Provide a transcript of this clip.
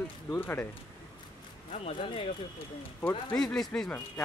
दूर खड़े हैं। हाँ, मजा नहीं आएगा फिर फोटो में। Please please please ma'am.